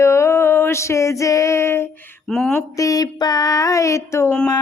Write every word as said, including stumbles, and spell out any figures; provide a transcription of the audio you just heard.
সেজে মুক্তি পাই তোমার।